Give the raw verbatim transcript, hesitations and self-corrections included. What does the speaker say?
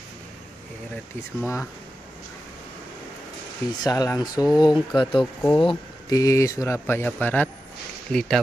Oke, ready semua. Bisa langsung ke toko di Surabaya Barat, Lidah.